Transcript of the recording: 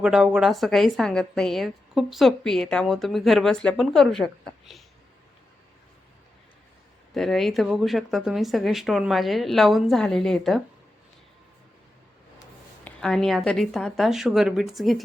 अवघड अवघड असं काही सांगत नाही आहे, खूप सोपी आहे, त्यामुळे तुम्ही घर बसल्या पण करू शकता. तर इथं बघू शकता तुम्ही सगळे स्टोन माझे लावून झालेले आहेत. आणि आता इथं आता शुगर बीट्स घेतले.